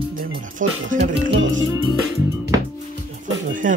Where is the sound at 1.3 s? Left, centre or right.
Right.